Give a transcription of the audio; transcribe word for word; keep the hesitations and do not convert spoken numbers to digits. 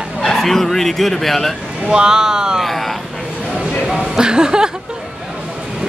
I feel really good about it. Wow. Yeah.